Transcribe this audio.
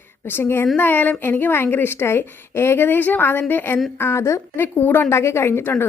പക്ഷേ എന്തായാലും എനിക്ക് ഭയങ്കര ഇഷ്ടമായി. ഏകദേശം അതിന്റെ കൂടുണ്ടാക്കി കഴിഞ്ഞിട്ടുണ്ട്.